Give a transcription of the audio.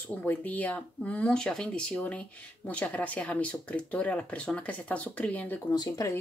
Un buen día, muchas bendiciones, muchas gracias a mis suscriptores, a las personas que se están suscribiendo y como siempre digo,